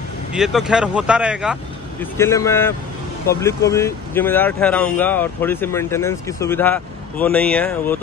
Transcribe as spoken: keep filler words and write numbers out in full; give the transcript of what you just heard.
ये तो खैर होता रहेगा, इसके लिए मैं पब्लिक को भी जिम्मेदार ठहराऊंगा। और थोड़ी सी मेंटेनेंस की सुविधा वो नहीं है, वो तो।